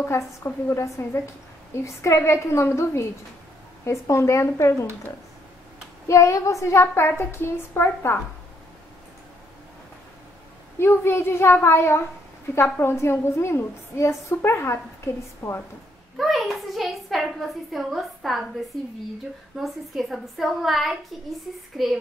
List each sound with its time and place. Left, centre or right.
0.0 s a woman's voice: left
6.0 s a woman's voice: left
10.8 s a woman's voice: left
15.4 s speech: left
16.2 s a child's voice: centre
19.5 s a child's voice: centre